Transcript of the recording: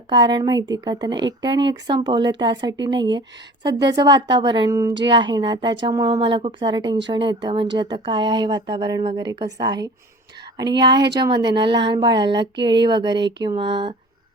कारण माहिती का, त्यांना एकट्याने एक संपवलं त्यासाठी नाही आहे. सध्याचं वातावरण जे आहे ना त्याच्यामुळं मला खूप सारं टेन्शन येतं. म्हणजे आता काय आहे वातावरण वगैरे कसं आहे. आणि या ह्याच्यामध्ये ना लहान बाळाला केळी वगैरे किंवा.